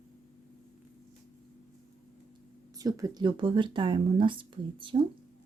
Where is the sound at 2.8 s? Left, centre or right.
Centre.